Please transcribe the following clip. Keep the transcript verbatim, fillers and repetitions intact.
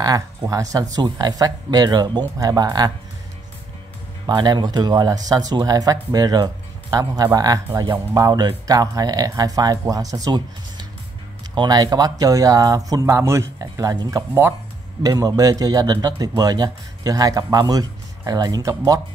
A của hãng Sansui Hi-Fi bê rờ bốn không hai ba A, mà anh em còn thường gọi là Sansui Hi-Fi bê rờ tám không hai ba A, là dòng bao đời cao hi-fi của hãng Sansui. Con này các bác chơi uh, full ba mươi hoặc là những cặp bot bê em bê chơi gia đình rất tuyệt vời nha, chơi hai cặp ba mươi hoặc là những cặp bot.